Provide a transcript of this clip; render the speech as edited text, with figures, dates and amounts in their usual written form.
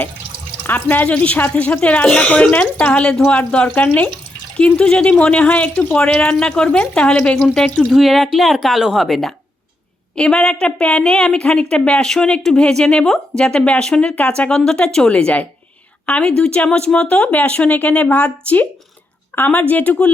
আপনারা যদি সাথে সাথে রান্না করে নেন তাহলে ধোয়ার দরকার নেই, কিন্তু যদি মনে হয় একটু পরে রান্না করবেন তাহলে বেগুনটা একটু ধুয়ে রাখলে আর কালো হবে না। এবার একটা প্যানে আমি খানিকটা বেসন একটু ভেজে নেব, যাতে বেসনের কাঁচা গন্ধটা চলে যায়। আমি 2 চামচ মতো বেসন এখানে ভাজছি। আমার যেটুকু।